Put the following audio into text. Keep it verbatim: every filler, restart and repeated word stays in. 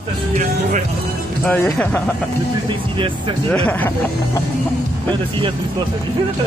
C D S, no way. Oh yeah. The two things C D S, C D S. Then the C D S useless already.